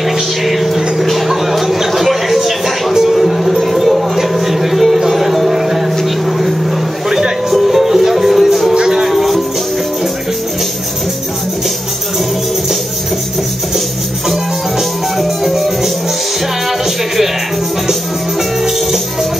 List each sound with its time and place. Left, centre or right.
0.5 s vehicle: centre
1.0 s a sound: centre
3.1 s music: centre
7.1 s music: centre
7.5 s music: centre
8.7 s music: right
9.0 s music: centre
14.3 s music: centre